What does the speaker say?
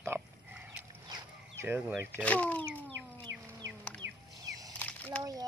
តប់ជើងឡើងជើង លយ។